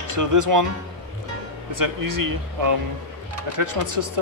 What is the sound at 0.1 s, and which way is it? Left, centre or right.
Speech, right.